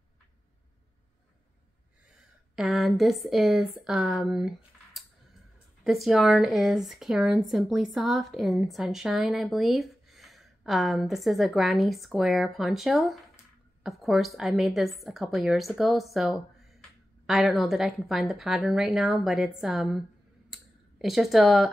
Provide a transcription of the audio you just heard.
And this is, this yarn is Caron Simply Soft in Sunshine, I believe. This is a granny square poncho. Of course, I made this a couple years ago, so I don't know that I can find the pattern right now, but it's just a,